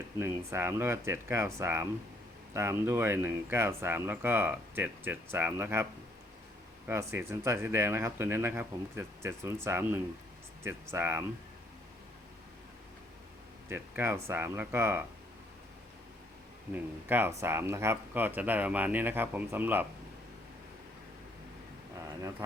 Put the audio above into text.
713 แล้วก็ 793 ตามด้วย 193 แล้วก็ 773 นะครับ ก็สีเส้นใต้สีแดงนะครับ ตัวนี้นะครับผม 703 173 793 แล้วก็ 193 นะครับ ก็จะได้ประมาณนี้นะครับ ผมสำหรับ แนวทาง